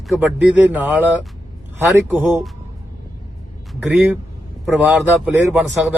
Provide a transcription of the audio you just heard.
کبڈی دے نال ہر اک اوہ غریب پریوار دا پلیئر بن سکدا۔